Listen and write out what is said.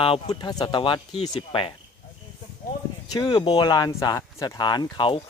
าวพุทธศตวรรษที่ 18 ชื่อโบราณสถานเขา